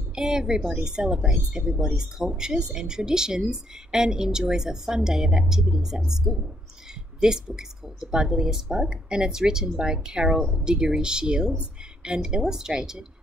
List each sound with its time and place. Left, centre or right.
0.1 s a woman's voice: centre